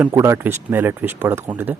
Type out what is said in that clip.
ಕೂಡ ಟ್ವಿಸ್ಟ್ ಮೇಲೆ ಟ್ವಿಸ್ಟ್ ಪಡೆದುಕೊಂಡಿದೆ.